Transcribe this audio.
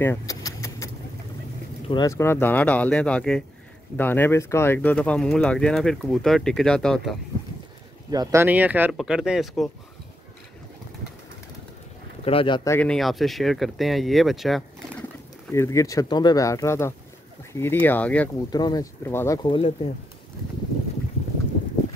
थोड़ा इसको ना दाना डाल दें ताकि दाने पे इसका एक दो दफ़ा मुंह लग जाए ना, फिर कबूतर टिक जाता होता, जाता नहीं है। खैर पकड़ते हैं इसको, पकड़ा जाता है कि नहीं आपसे शेयर करते हैं। ये बच्चा इर्द गिर्द छतों पे बैठ रहा था, अखीर ही आ गया कबूतरों में। दरवाज़ा खोल लेते हैं।